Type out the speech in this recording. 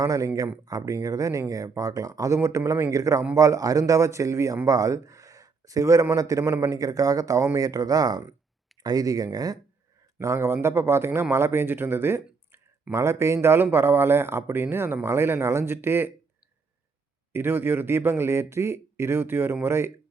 லிங்கம் அப்படிங்கிறத நீங்கள் பார்க்கலாம். அது மட்டும் இல்லாமல் இங்கே இருக்கிற அம்பாள் அருந்தவ செல்வி அம்பாள் சிவபெருமானை திருமணம் பண்ணிக்கிறதுக்காக தவம் இயற்றதா ஐதீகங்க. நாங்கள் வந்தப்போ பார்த்தீங்கன்னா மழை பெஞ்சிட்டு இருந்தது. மழை பெய்ந்தாலும் பரவாயில்ல அப்படின்னு அந்த மழையில் நனைஞ்சிட்டே 21 தீபங்கள் ஏற்றி 21 முறை.